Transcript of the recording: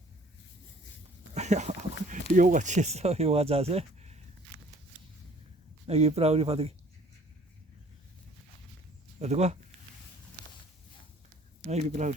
요가 취했어. 요가 자세. 여기 브라우리 바둑이. 어디가? 여기 브라우리.